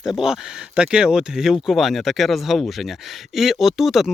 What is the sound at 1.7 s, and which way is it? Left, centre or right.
Speech, centre.